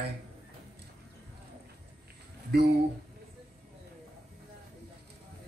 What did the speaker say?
Do.